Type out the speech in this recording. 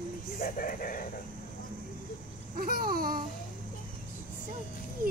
Oh, it's so cute.